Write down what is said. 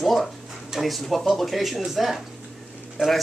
Want. And he said, what publication is that? And I